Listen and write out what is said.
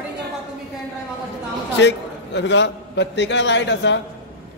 Check तुका प्रत्येका riot आसा.